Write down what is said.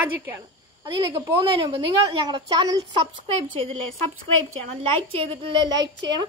മാജിക്കാണ്. അതിലേക്ക് പോകുന്നതിന് മുമ്പ് നിങ്ങൾ ഞങ്ങളുടെ ചാനൽ സബ്സ്ക്രൈബ് ചെയ്തില്ലേ, സബ്സ്ക്രൈബ് ചെയ്യണം. ലൈക്ക് ചെയ്തിട്ടില്ലേ, ലൈക്ക് ചെയ്യണം.